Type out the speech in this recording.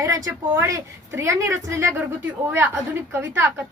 शाहिरांचे पोवाडे, स्त्रियांनी रचलेल्या घरगुती ओव्या, आधुनिक कविता, कथा.